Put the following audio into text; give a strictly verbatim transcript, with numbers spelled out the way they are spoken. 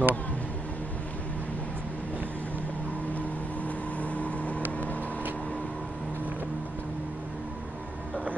Noch.